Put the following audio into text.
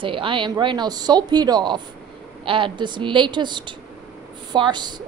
I am right now so peed off at this latest farce.